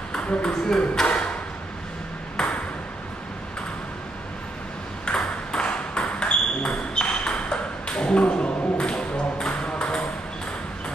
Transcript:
6比4。